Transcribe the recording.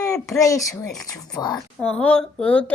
Прийшли, чувак. Ого.